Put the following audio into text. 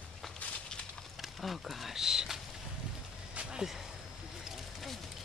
Oh gosh.